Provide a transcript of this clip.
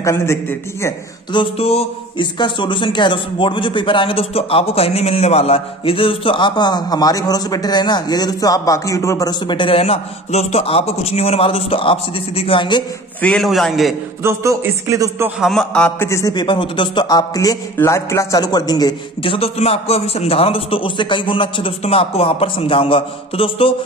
नकल नहीं देखते, ठीक है। तो दोस्तों इसका सॉल्यूशन क्या है दोस्तों, बोर्ड में जो पेपर आएंगे दोस्तों आपको कहीं नहीं मिलने वाला है। ये जो दोस्तों आप हमारे भरोसे बैठे रहे ना, ये दोस्तों आप बाकी यूट्यूबर भरोसे बैठे रहे ना, तो दोस्तों आपको कुछ नहीं होने वाला। दोस्तों आप सीधे सीधे क्या आएंगे, फेल हो जाएंगे। तो दोस्तों इसके लिए दोस्तों हम आपके जैसे पेपर होते दोस्तों आपके लिए लाइव क्लास चालू कर देंगे। जैसे दोस्तों मैं आपको अभी समझा रहा हूँ दोस्तों, उससे कई गुना अच्छा दोस्तों मैं आपको वहां पर समझाऊंगा। तो दोस्तों।